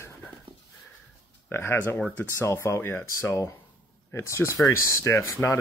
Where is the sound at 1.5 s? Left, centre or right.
Left.